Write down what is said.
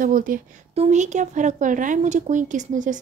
बोलती है तुम्हें क्या फ़र्क पड़ रहा है मुझे कोई किस नज़र से।